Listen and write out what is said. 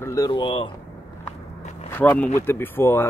A little problem with it before.